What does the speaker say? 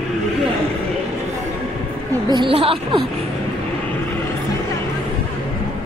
बेला।